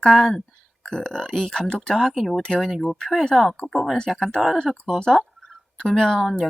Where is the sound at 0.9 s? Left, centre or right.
Left.